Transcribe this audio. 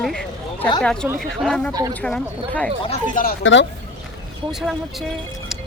4:48-এর সময় আমরা পৌঁছালাম কোথায়? পৌঁছালাম হচ্ছে।